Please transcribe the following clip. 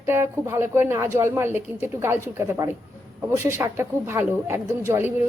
খুব ভালো করে না জল মারলে কিন্তু একটু গাল চুলকাতে পারে। অবশ্যই শাকটা খুব ভালো, একদম জলই বেরোচ্ছে।